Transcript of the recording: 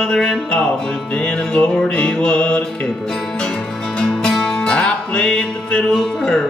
Mother-in-law moved in, and Lordy, what a caper. I played the fiddle for her.